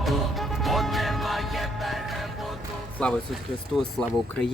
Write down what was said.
Слава Ісусу Христу, слава Україні!